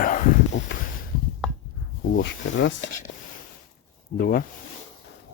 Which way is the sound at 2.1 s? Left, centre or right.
Left.